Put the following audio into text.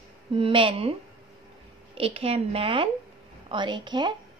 Main, एक है man और एक है।